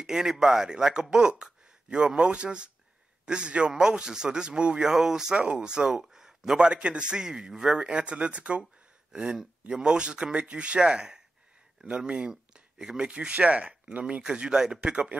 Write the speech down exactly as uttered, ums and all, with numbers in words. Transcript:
Anybody, like a book. Your emotions, this is your emotions, so this move your whole soul. So nobody can deceive you. You're very analytical, and your emotions can make you shy. You know what I mean? It can make you shy. You know what I mean? 'Cause you like to pick up